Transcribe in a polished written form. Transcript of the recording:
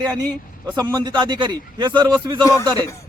आणि संबंधित अधिकारी हे सर्वस्वी जबाबदार आहेत.